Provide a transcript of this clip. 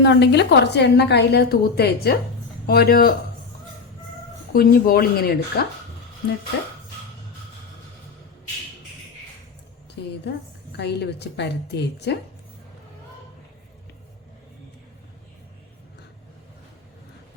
എന്നുണ്ടെങ്കിൽ കുറച്ച് എണ്ണ കയ്യിൽ തൂത്തേച്ച് ഓരോ കുഞ്ഞു ബോൾ ഇങ്ങനെ എടുക്കുക. എന്നിട്ട് ചെയ്ത് കയ്യിൽ വെച്ച് പരത്തി വെച്ച്.